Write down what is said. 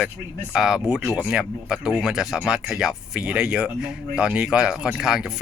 บูทหลวมเนี่ยประตูมันจะสามารถขยับฟรีได้เยอะ ตอนนี้ก็ค่อนข้างจะ